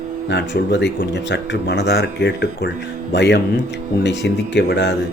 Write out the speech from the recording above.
நான் சொல்வதை கொஞ்சம் சற்று மனதார கேட்டுக்கொள். பயம் உன்னை சிந்திக்க விடாது.